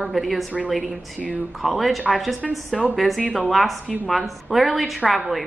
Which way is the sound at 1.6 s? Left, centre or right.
Centre.